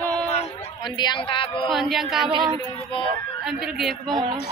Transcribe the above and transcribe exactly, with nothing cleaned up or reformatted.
Ondiang kabo. Ondiang kabo. Ampil ge ko bolo.